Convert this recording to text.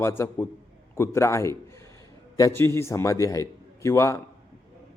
कुत्रा आहे त्याचीही समाधी आहेत किंवा.